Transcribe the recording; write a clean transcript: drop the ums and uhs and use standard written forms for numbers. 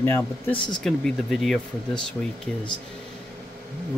Now, but this is going to be the video for this week is